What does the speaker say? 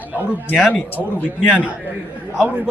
ಅವರು ಜ್ಞಾನಿ, ಅವರು ವಿಜ್ಞಾನಿ, ಅವರು.